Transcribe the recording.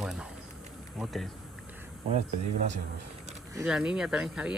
Bueno, ok. Voy a despedir, gracias. Y la niña también está bien.